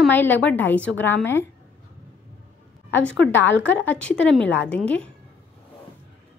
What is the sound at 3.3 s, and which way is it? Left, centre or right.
Speech, left.